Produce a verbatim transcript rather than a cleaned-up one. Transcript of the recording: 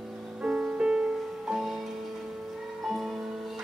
(no speech)